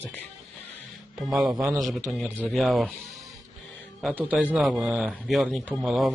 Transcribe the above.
Pomalowane, żeby to nie rdzewiało. A tutaj znowu wiornik pomalował.